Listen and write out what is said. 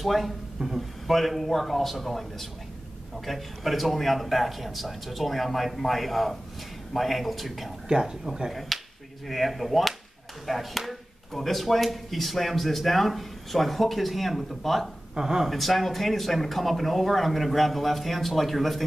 Way, but it will work also going this way, okay? But it's only on the backhand side, so it's only on my angle two counter. Gotcha, okay. Okay? So he gives me the one, and I get back here, go this way, he slams this down, so I hook his hand with the butt, and simultaneously I'm gonna come up and over, and I'm gonna grab the left hand, so like you're lifting.